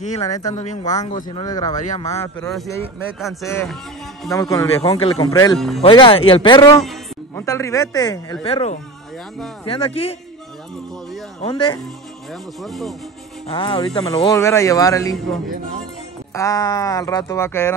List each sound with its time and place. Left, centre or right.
0.0 s speech: centre
5.8 s speech: centre
11.4 s speech: centre
12.6 s speech: centre
13.5 s speech: centre
16.3 s speech: centre